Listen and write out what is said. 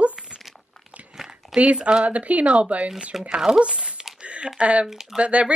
These are the penile bones from cows. But they're